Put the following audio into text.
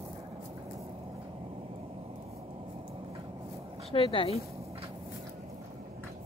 Soi dai.